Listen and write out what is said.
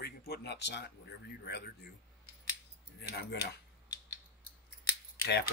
You can put nuts on it, whatever you'd rather do. And then I'm going to tap